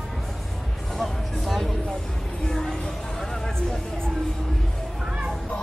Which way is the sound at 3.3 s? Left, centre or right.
Centre.